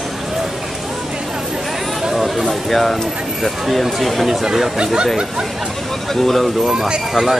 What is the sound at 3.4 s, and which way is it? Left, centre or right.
Speech, centre.